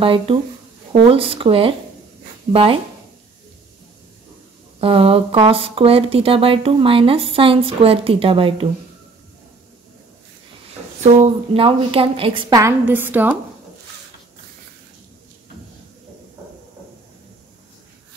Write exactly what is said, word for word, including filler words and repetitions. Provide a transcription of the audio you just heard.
By two whole square by uh, cos square theta by two minus sin square theta by two. So now we can expand this term.